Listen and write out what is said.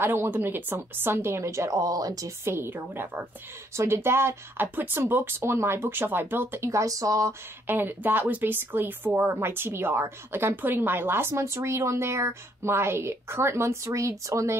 I don't want them to get some sun damage at all and to fade or whatever. So I did that. I put some books on my bookshelf I built that you guys saw, and that was basically for my TBR. Like, I'm putting my last month's read on there, my current month's reads on there.